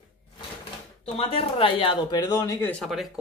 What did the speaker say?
Tomate rallado, perdone que desaparezco.